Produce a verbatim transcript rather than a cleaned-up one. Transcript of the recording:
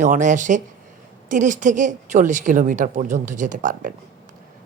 অনায়াসে তিরিশ থেকে চল্লিশ কিলোমিটার পর্যন্ত যেতে পারবেন।